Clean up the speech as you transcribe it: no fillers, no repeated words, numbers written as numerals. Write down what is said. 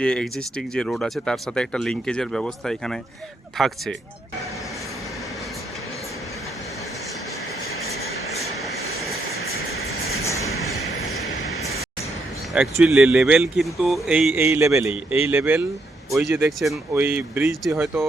Existing যে road আছে তার সাথে একটা লিঙ্কেজের ব্যবস্থা এখানে থাকছে। অ্যাকচুয়ালি লেভেল কিন্তু এই লেভেলেই, এই লেভেল ওই যে দেখছেন ওই ব্রিজটি হয়তো